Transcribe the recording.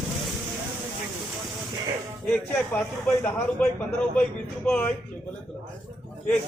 105 रुपये, 10 रुपये, 15 रुपये, 20 रुपये.